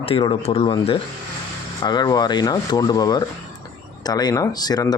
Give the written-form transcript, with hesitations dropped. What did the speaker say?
வார்த்தைகளோட பொருள் வந்து அகழ்வாரைனா தோண்டுபவர், தலைனா சிறந்த.